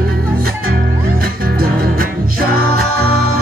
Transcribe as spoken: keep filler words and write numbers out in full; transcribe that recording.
Don't try.